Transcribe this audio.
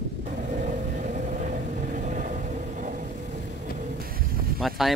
Ma tayê.